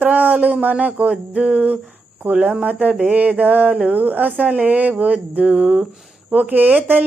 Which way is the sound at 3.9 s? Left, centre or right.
Right.